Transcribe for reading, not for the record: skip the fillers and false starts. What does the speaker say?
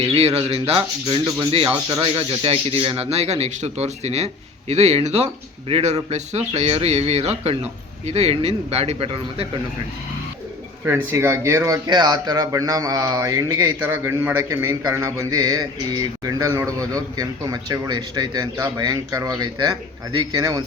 Heavy ಇರೋದ್ರಿಂದ ಗಂಡು ಬಂದು ಯಾವ ಥರ ಈಗ ಜೊತೆ ಹಾಕಿದ್ದೀವಿ ಅನ್ನೋದನ್ನ ಈಗ ನೆಕ್ಸ್ಟು ತೋರಿಸ್ತೀನಿ. ಇದು ಹೆಣ್ದು breeder plus flyer heavy ಇರೋ ಕಣ್ಣು. ಇದು ಹೆಣ್ಣಿನ ಬಾಡಿ ಪ್ಯಾಟರ್ನ್ ಮತ್ತು ಕಣ್ಣು ಫ್ರೆಂಡ್ಸ್. ಫ್ರೆಂಡ್ಸ್, ಈಗ ಗೇರುವಕ್ಕೆ ಆ ಥರ ಬಣ್ಣ, ಹೆಣ್ಣಿಗೆ ಈ ಥರ ಗಂಡು ಮಾಡೋಕ್ಕೆ ಮೇಯ್ನ್ ಕಾರಣ ಬಂದು ಈ ಗಂಡಲ್ಲಿ ನೋಡ್ಬೋದು ಕೆಂಪು ಮಚ್ಚೆಗಳು ಎಷ್ಟೈತೆ ಅಂತ, ಭಯಂಕರವಾಗೈತೆ. ಅದಕ್ಕೇನೆ ಒಂದು.